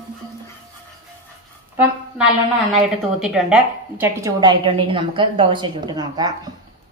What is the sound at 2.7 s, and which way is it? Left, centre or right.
A woman's voice, centre.